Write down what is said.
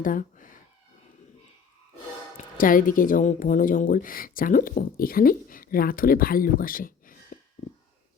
চারিদিকে ঘন জঙ্গল। জানো তো, এখানে রাত হলে ভাল্লুক আসে।